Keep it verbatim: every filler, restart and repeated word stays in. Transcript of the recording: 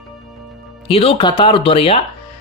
ಇದು ಕತಾರ್ ದೊರೆಯ.